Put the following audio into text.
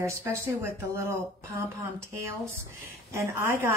Especially with the little pom-pom tails. And I got